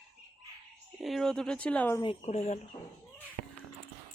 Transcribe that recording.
এই রোদ উঠেছিল, আবার মেঘ করে গেল।